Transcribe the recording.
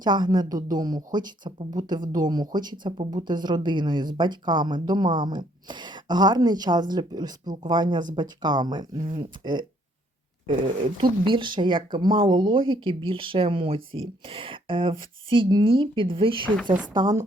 Тягне додому, хочеться побути вдома, хочеться побути з родиною, з батьками, до мами. Гарний час для спілкування з батьками. Тут більше як мало логіки, більше емоцій. В ці дні підвищується стан.